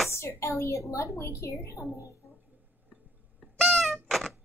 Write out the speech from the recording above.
Sir Elliot Ludwig here. How may I help you?